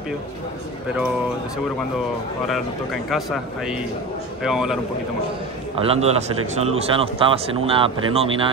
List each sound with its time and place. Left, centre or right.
3.1 s speech: centre
5.8 s a man's voice: centre